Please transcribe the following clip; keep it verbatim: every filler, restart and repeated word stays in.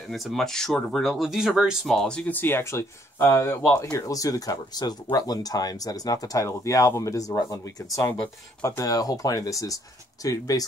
And it's a much shorter version. These are very small, as you can see, actually. Uh, well, here, let's do the cover. It says Rutland Times. That is not the title of the album. It is the Rutland Weekend Songbook. But the whole point of this is to basically